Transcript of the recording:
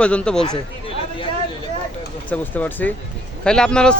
পর্যন্ত বলছে। আচ্ছা, বুঝতে পারছি। তাহলে আপনার।